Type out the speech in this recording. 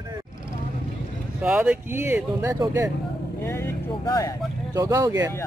سادھ کی ہے، دوندا چوگا ہے؟ ایہہ چوگا ہویا۔ چوگا ہو گیا۔